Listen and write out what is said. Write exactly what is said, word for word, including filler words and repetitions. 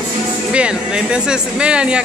Bien, entonces Melanie.